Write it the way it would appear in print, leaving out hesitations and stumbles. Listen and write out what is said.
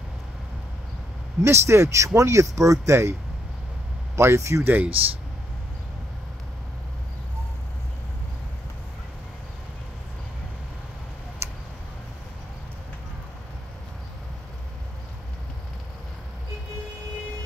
Missed their 20th birthday by a few days.